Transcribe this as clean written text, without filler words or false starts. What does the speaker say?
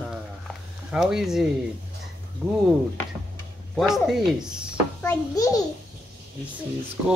How is it? Good. What's this? This is.